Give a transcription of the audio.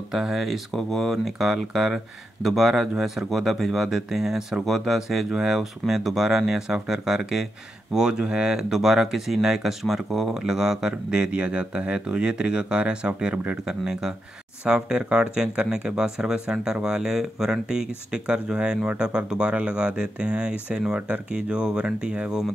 होता है, इसको वो निकाल कर दोबारा जो है सरगोधा भिजवा देते हैं। सरगोधा से जो है उसमें दोबारा नया सॉफ्टवेयर करके वो जो है दोबारा किसी नए कस्टमर को लगा कर दे दिया जाता है। तो ये तरीक़ाकार है सॉफ्टवेयर अपडेट करने का। Software card change करने के बाद सर्विस सेंटर वाले वारंटी स्टिकर जो है इन्वर्टर पर दोबारा लगा देते हैं। इससे इन्वर्टर की जो वारंटी है वो।